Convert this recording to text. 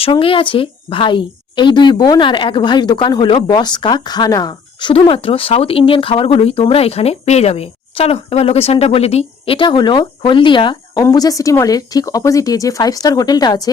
সঙ্গেই আছে ভাই। এই দুই বোন আর এক ভাইয়ের দোকান হলো বস কা খানা। শুধুমাত্র সাউথ ইন্ডিয়ান খাবারগুলোই তোমরা এখানে পেয়ে যাবে। চলো এবার লোকেশনটা বলে দিই। এটা হলো হলদিয়া অম্বুজা সিটি মলের ঠিক অপোজিটে যে 5 স্টার হোটেলটা আছে।